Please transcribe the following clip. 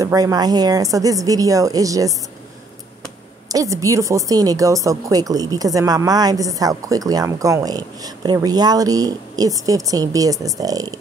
To braid my hair. So this video is just, it's beautiful seeing it go so quickly, because in my mind, this is how quickly I'm going. But in reality, it's 15 business days.